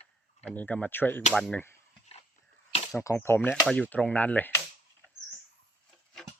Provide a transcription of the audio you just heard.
วันนี้ก็มาช่วยอีกวันหนึ่ง ส่วนของผมเนี่ยก็อยู่ตรงนั้นเลย